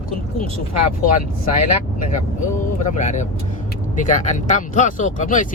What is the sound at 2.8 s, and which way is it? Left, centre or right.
Speech, centre.